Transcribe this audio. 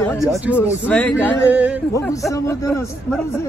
Jači smo od svega. Mogu samo da nas mrze.